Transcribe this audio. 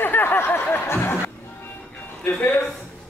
The first.